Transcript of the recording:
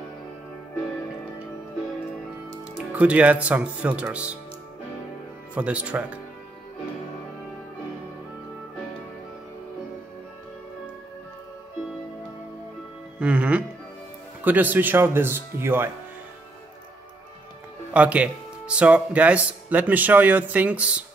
Could you add some filters for this track? Could you switch off this UI? Okay, so guys, let me show you things.